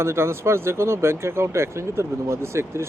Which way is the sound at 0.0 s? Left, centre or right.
Right.